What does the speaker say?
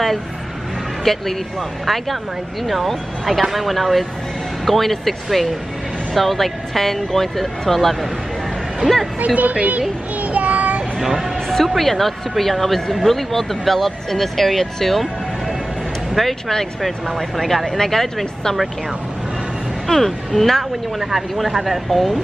Guys, get Ladyflo. I got mine, you know. I got mine when I was going to 6th grade. So I was like 10 going to 11. Isn't that super crazy? No. Super young, not super young. I was really well developed in this area too. Very traumatic experience in my life when I got it. And I got it during summer camp. Not when you want to have it. You want to have it at home.